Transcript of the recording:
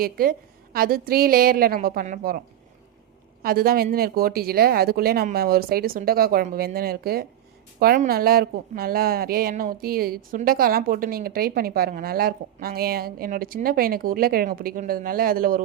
கேக்கு அது 3 லேயரில் நம்ம பண்ண போகிறோம். அதுதான் வெந்துன்னு இருக்குது ஓடிஜியில். அதுக்குள்ளே நம்ம ஒரு சைடு சுண்டக்காய் குழம்பு வெந்துன்னு இருக்குது. குழம்பு நல்லாயிருக்கும். நல்லா நிறைய எண்ணெய் ஊற்றி சுண்டக்காய்லாம் போட்டு நீங்கள் ட்ரை பண்ணி பாருங்கள், நல்லாயிருக்கும். நாங்கள் என்னோடய சின்ன பையனுக்கு உருளைக்கிழங்கு பிடிக்குன்றதுனால அதில் ஒரு